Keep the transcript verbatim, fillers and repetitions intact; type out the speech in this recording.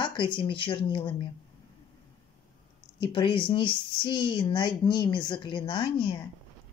Этими чернилами и произнести над ними заклинание.